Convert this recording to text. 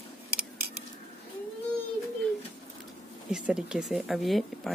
इस तरीके से। अब ये